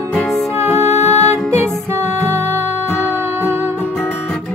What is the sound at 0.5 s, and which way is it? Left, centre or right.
Music, right.